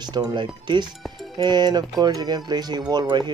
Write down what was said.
Stone like this. And of course you can place a wall right here.